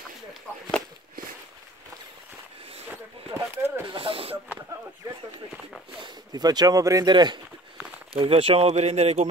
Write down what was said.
Ti facciamo prendere come.